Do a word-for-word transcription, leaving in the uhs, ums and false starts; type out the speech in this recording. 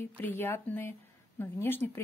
Приятные, но внешне.